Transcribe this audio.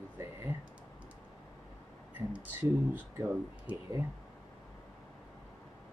There, and twos go here.